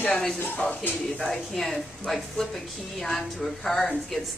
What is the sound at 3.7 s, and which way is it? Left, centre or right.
Speech, left.